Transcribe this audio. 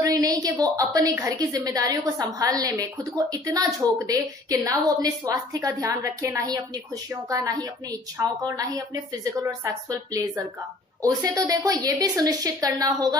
नहीं कि वो अपने घर की जिम्मेदारियों को संभालने में खुद को इतना झोंक दे कि ना वो अपने स्वास्थ्य का ध्यान रखे, ना ही अपनी खुशियों का, ना ही अपनी इच्छाओं का और ना ही अपने फिजिकल और सेक्सुअल प्लेजर का। उसे तो देखो ये भी सुनिश्चित करना होगा।